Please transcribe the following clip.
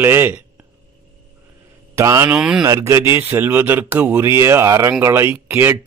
தானும் நற்கதி செல்வதற்கு உரிய அறங்களை கேட்டு.